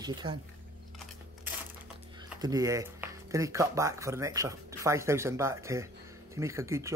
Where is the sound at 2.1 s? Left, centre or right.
Centre.